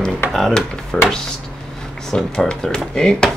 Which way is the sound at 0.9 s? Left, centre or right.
Centre.